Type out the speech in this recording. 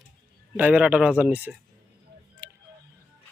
Driver 18,000 নিছে।